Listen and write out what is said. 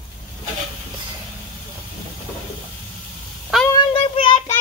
I want to be right back.